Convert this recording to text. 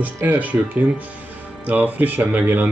Most elsőként a frissen megjelent.